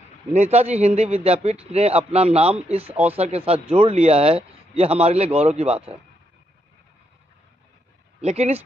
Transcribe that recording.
नेताजी हिंदी विद्यापीठ ने अपना नाम इस अवसर के साथ जोड़ लिया है, यह हमारे लिए गौरव की बात है। लेकिन इस